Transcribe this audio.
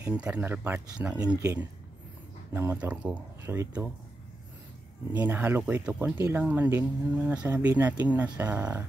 Internal parts ng engine ng motor ko. So ito, ninahalo ko ito, konti lang man din, sabihin natin nasa